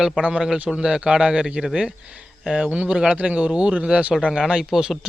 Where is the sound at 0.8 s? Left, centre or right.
Right.